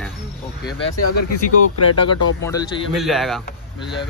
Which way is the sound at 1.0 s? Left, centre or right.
Left.